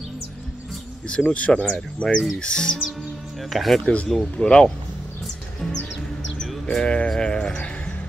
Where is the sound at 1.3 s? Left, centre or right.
Left.